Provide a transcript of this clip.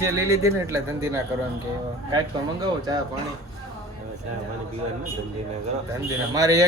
લઈ લીધી ને એટલે ધંધી ના કરો એમ કે કાંઈક તો મંગાવો ચા પાણી. ચા પાણી પીવાનું, ધંધી ના કરો. ધંધી ના મારે.